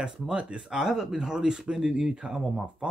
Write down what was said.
Month is I haven't been hardly spending any time on my phone.